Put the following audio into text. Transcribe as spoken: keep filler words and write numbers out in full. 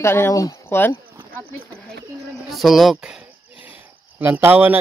Kani mo kuan? So look. Lantawan na.